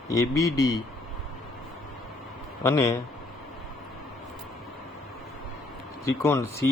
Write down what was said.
ABD અને ત્રિકોણ.